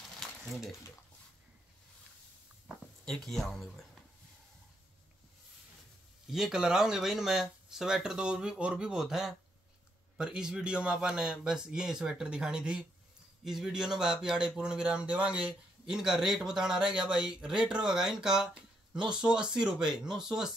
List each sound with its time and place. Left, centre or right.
0.2 s a sound: centre
3.1 s speech: centre
6.3 s speech: centre
15.8 s speech: centre